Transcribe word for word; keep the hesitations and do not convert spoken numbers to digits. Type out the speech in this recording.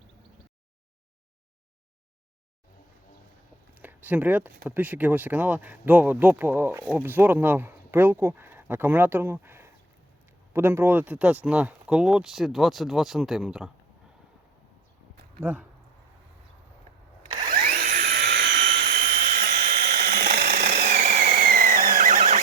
Всім привіт, подписчики и гости канала. До, доп обзор на пилку акумуляторну. Будемо проводити тест на колодці двадцять два сантиметра. Да.